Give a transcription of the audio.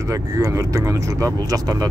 Күйгөн, өрттөнгөн учурда бул жактан да.